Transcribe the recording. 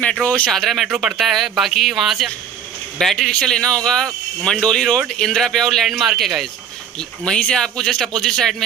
Metro, Shahdara metro पड़ता है। बाकी वहाँ से बैटरी रिक्शा लेना होगा, मंडोली रोड, इंदिरा प्याऊ लैंडमार्क है गाइस, वहीं से आपको just opposite side में।